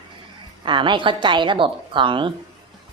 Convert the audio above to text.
ไม่เข้าใจระบบของ